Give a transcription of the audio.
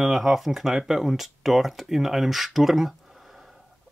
Einer Hafenkneipe und dort in einem Sturm.